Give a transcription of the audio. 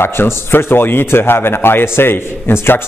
First of all, you need to have an ISA, instruction.